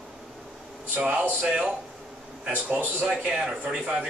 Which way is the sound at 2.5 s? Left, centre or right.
Right.